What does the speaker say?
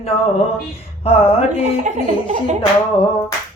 Hare Krishna.